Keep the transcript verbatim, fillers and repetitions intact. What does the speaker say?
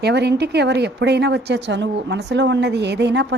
ఎవరింటికి ఎవరు ఎప్పుడైనా వచ్చే చనువు, మనసులో ఉన్నది ఏదైనా.